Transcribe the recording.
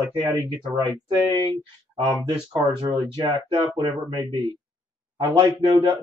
Like, hey, I didn't get the right thing. This card's really jacked up, whatever it may be. I like